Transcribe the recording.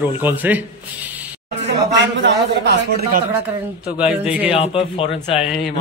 Roll call से। Passport दिखा। तो गाइस देखिए यहाँ पर फॉरेन से आए हैं।